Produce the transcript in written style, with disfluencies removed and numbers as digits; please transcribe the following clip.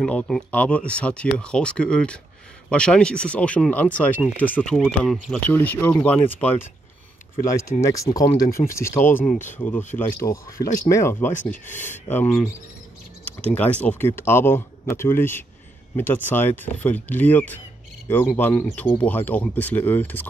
In Ordnung, aber es hat hier rausgeölt. Wahrscheinlich ist es auch schon ein Anzeichen, dass der Turbo dann natürlich irgendwann jetzt bald, vielleicht die nächsten kommenden 50.000 oder vielleicht auch, vielleicht mehr, ich weiß nicht, den Geist aufgibt. Aber natürlich mit der Zeit verliert irgendwann ein Turbo halt auch ein bisschen Öl. Das